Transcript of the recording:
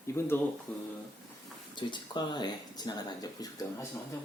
이분도 저희 치과에 지나가다 이제 보시고 하신 환자분.